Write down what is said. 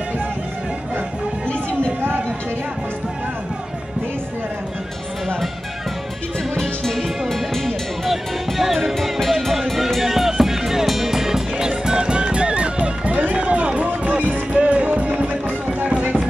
Лісоруба, лісівника, вівчаря, пастуха, тесляра села. І цьогорічне літо не виняток. Добре попрацювали. Велику роботу.